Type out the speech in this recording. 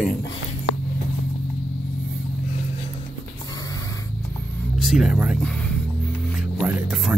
See that, right? Right at the front.